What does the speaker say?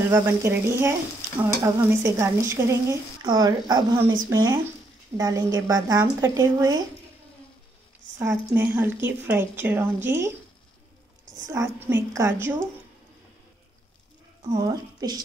हलवा बनके रेडी है और अब हम इसे गार्निश करेंगे। और अब हम इसमें डालेंगे बादाम कटे हुए, साथ में हल्की फ्राइड चिरौंजी, साथ में काजू और पिस्ता।